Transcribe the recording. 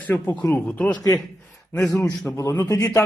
Все по кругу. Трошки незручно було. Ну тоді так.